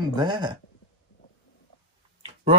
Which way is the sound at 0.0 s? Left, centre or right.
Centre.